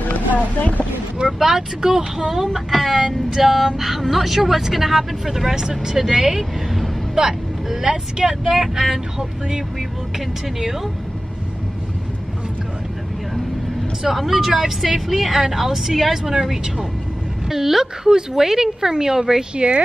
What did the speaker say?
Thank you. We're about to go home and I'm not sure what's gonna happen for the rest of today, but let's get there and hopefully we will continue. Oh god, let me get up. So I'm gonna drive safely and I'll see you guys when I reach home. Look who's waiting for me over here.